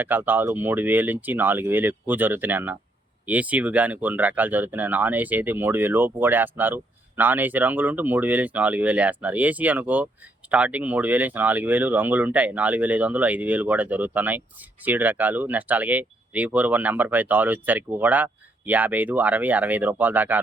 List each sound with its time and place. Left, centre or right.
0.0 s speech: centre